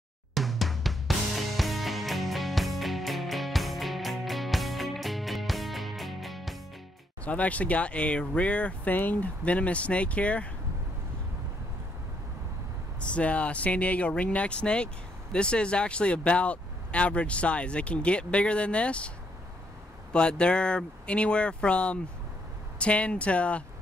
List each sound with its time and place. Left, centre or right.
0.3 s drum kit: centre
7.2 s speech: centre
13.0 s speech: centre